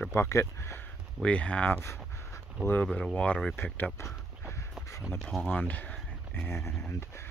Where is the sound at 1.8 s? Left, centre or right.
Left.